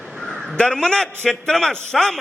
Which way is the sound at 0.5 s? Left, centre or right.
Centre.